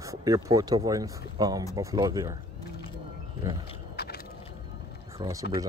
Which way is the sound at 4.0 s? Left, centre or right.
Left.